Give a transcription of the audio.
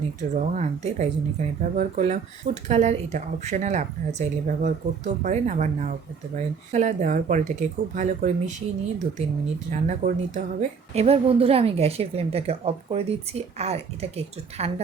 একটু রং আনতে, তাই জন্য এখানে ব্যবহার করলাম ফুড কালার। এটা অপশনাল, আপনারা চাইলে ব্যবহার করতেও পারেন, আবার নাও করতে পারেন। কালার দেওয়ার পর এটাকে খুব ভালো করে মিশিয়ে নিয়ে 2-3 মিনিট রান্না করে নিতে হবে। এবার বন্ধুরা, আমি গ্যাসের ফ্লেমটাকে অফ করে দিচ্ছি আর এটাকে একটু ঠান্ডা।